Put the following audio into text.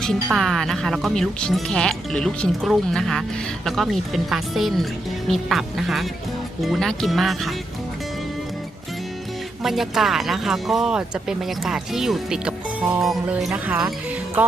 ชิ้นปลานะคะ แล้วก็มีลูกชิ้นแคะหรือลูกชิ้นกรุ้งนะคะ แล้วก็มีเป็นปลาเส้น มีตับนะคะโอ้น่ากินมากค่ะ บรรยากาศนะคะก็จะเป็นบรรยากาศที่อยู่ติดกับคลองเลยนะคะ ก็